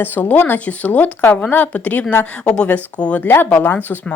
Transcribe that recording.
Солона чи солодка, вона потрібна обов'язково для балансу смаку.